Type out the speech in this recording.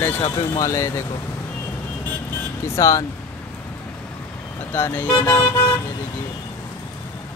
Shopping mall है, देखो किसान, पता नहीं है नाम, ये देखिए।